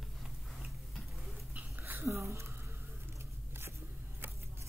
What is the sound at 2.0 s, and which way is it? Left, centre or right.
Speech, right.